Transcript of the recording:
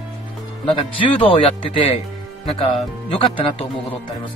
なんか柔道やってて、なんか良かったなと思うことってあります？